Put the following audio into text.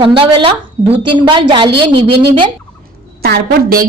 সন্ধ্যাবেলা 2-3 বার জ্বালিয়ে নিভিয়ে নেবেন। তারপর।